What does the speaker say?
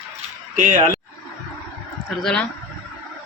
ते आले. तर चला.